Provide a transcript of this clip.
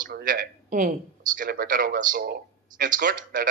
मिल जाए, उसके लिए बेटर होगा। So it's good that.